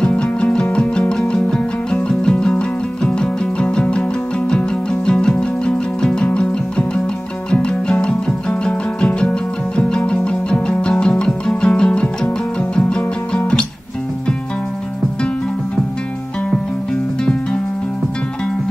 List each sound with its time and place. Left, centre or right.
0.0 s music: centre
17.2 s music: centre